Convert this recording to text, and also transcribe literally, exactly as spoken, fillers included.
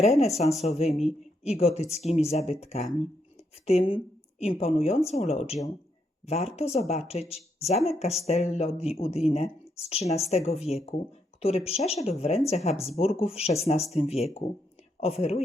Renesansowymi i gotyckimi zabytkami, w tym imponującą loggią. Warto zobaczyć zamek Castello di Udine z trzynastego wieku, który przeszedł w ręce Habsburgów w szesnastym wieku. Oferuje